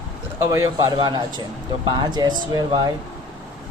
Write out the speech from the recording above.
અવયવ પાડવાના છે. તો 5 x square Y.